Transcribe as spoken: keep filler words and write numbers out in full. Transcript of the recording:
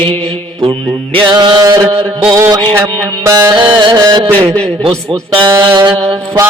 പുണ്യർ Muhammad Mustafa.